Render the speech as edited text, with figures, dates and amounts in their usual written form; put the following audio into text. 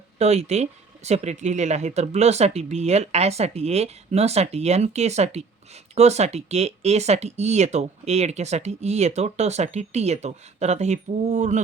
ट इथे सेपरेट लिहिलेलं आहे. तर ब्लसाठी BL, आयसाठी ए, नसाठी एन, केसाठी कसाठी के, एसाठी ई येतो, ए एडक्यासाठी ई येतो, टसाठी टी येतो. तर आता हे पूर्ण.